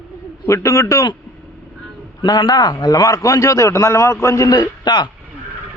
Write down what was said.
കിട്ടും കിട്ടും. കണ്ടാ കണ്ടാ നല്ല മാർക്ക് വാങ്ങിച്ചോ, ദേവട്ടം നല്ല മാർക്ക് വാങ്ങിച്ചിട്ടുണ്ട് കേട്ടാ.